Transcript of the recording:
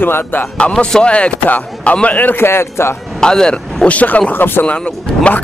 Timaadaa ama soo eegtaa ama cirka eegtaa, adeer, shaqan ka qabsanna annagu.